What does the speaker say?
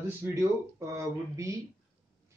This video would be